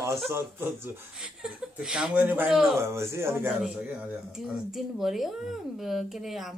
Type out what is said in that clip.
अशक्त छु। त्यो काम गर्ने बानी नभएपछि अलिक गाह्रो छ क्या। दिनभरि के अरे।